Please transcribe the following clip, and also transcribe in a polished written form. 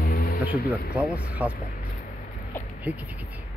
That should be the Klaus husband. Hikiti.